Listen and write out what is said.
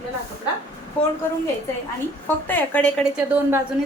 आपल्याला हा कपडा फोल्ड करून घ्यायचा आहे आणि फक्त या कडेकडेच्या दोन बाजूने.